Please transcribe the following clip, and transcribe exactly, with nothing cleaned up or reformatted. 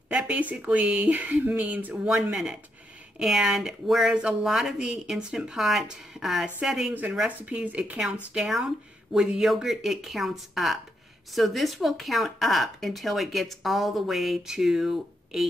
That basically means one minute. And whereas a lot of the Instant Pot uh, settings and recipes, it counts down, with yogurt it counts up. So this will count up until it gets all the way to eight.